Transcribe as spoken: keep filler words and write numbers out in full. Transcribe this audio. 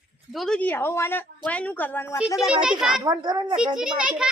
જોદુજી, હવે વાને વાયનું કરવાનું આટલે ખીચડી નહીં ખા. કાઢવાનું કરો ને. ખીચડી નહીં.